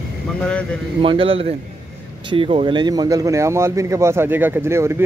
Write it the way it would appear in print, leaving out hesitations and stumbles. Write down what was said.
मंगल वाले दिन। मंगल वाले दिन, ठीक हो गए जी। मंगल को नया माल भी इनके पास आ जाएगा, कजले और भी।